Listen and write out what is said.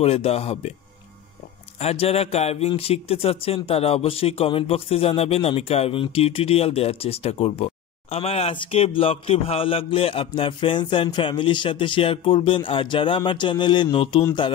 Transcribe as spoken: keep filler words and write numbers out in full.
করে দেওয়া হবে। আর যারা কার্ভিং শিখতে চাচ্ছেন তারা অবশ্যই কমেন্ট বক্সে জানাবেন, আমি কার্ভিং টিউটোরিয়াল দেওয়ার চেষ্টা করব। আমার আজকের ব্লগটি ভালো লাগলে আপনার ফ্রেন্ডস অ্যান্ড ফ্যামিলির সাথে শেয়ার করবেন। আর যারা আমার চ্যানেলে নতুন তারা